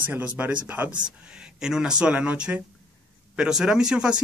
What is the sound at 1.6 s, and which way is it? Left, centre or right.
Speech, centre.